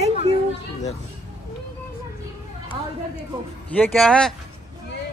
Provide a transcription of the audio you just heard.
Thank you. देखो। आओ इधर देखो। ये क्या है?